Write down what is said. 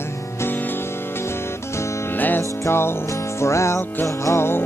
Last call for alcohol.